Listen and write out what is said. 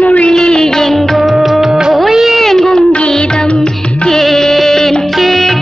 உள்ளில் எங்கோ ஏங்கும் கீதம் ஏன்?